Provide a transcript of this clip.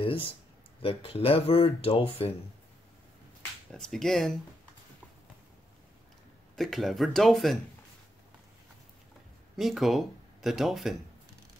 Is The Clever Dolphin. Let's begin. The Clever Dolphin. Meeko the Dolphin.